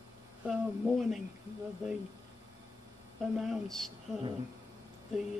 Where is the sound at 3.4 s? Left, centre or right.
Centre.